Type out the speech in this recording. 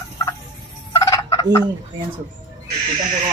Ing, ayan so.